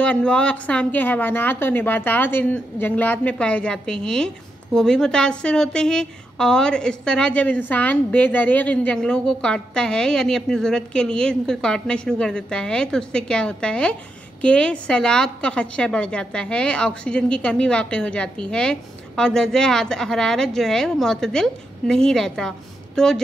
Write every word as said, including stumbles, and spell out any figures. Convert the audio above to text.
अनवा अक़साम के हैवानात और नबातात इन जंगलात में पाए जाते हैं वो भी मुतासर होते हैं। और इस तरह जब इंसान बेदरेग़ इन जंगलों को काटता है, यानी अपनी ज़रूरत के लिए इनको काटना शुरू कर देता है, तो उससे क्या होता है कि सैलाब का ख़दशा बढ़ जाता है, ऑक्सीजन की कमी वाक़ हो जाती है और दर्जा हरारत जो है वो मुअतदिल नहीं रहता। तो।